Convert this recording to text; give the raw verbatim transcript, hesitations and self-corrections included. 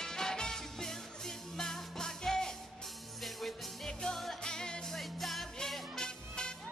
I got two bills in my pocket, said with a nickel and a dime, yeah.